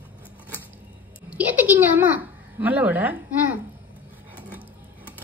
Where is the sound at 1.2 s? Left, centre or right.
Centre.